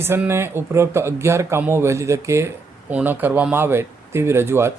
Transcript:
કમિશનને ઉપરોક્ત 11 કામો વહેલી તકે પૂર્ણ કરવામાં આવે તેવી રજૂઆત.